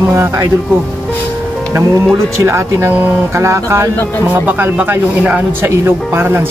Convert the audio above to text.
Mga ka-idol ko, namumulot sila ate ng kalakal, mga bakal-bakal yung inaanod sa ilog para lang.